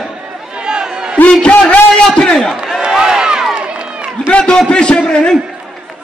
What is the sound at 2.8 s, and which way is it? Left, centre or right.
Crowd, centre.